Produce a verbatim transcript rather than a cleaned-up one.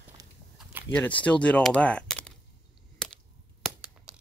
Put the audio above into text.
Yet it still did all that.